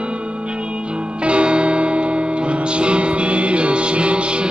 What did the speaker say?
My chief the attention.